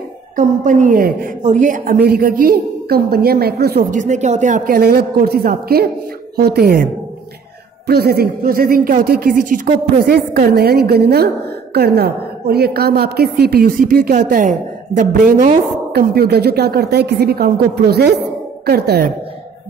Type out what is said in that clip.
Company है और ये अमेरिका की कंपनी है माइक्रोसॉफ्ट, जिसमें क्या होते हैं आपके अलग अलग कोर्सेज आपके होते हैं। प्रोसेसिंग, प्रोसेसिंग क्या होती है? किसी चीज़ को प्रोसेस करना यानी गणना करना। और ये काम आपके सीपीयू, सीपीयू क्या होता है? The brain of computer, जो क्या करता है? किसी भी काम को प्रोसेस करता है।